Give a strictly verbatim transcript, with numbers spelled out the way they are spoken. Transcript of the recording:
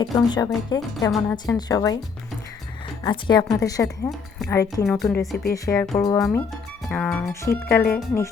আলাইকুম সবাইকে, কেমন আছেন সবাই? আজকে আপনাদের সাথে আরেকটি নতুন রেসিপি শেয়ার করব আমি। শীতকালে।